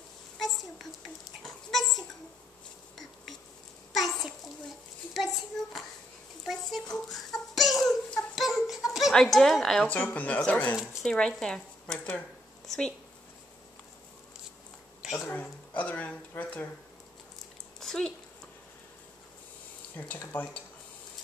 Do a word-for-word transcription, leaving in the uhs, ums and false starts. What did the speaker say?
Bicycle, puppy, bicycle, puppy, bicycle, bicycle, bicycle, a pin, a pin, a pin. I did. I opened. It's open, the other It's open. end. See right there. Right there. Sweet. Other end. Other end. Right there. Sweet. Here, take a bite.